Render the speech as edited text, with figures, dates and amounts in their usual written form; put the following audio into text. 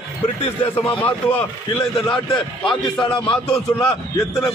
British தேசமா மாத்துவோம், இல்ல இந்த நாட்டை பாகிஸ்தானா மாத்துவோம் சொன்னா எத்தனை